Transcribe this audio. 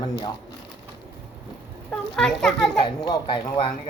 มันเหนียว หนูก็กินไก่หนูก็เอาไก่มาวางนี่